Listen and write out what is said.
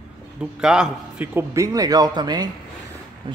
Do carro ficou bem legal também.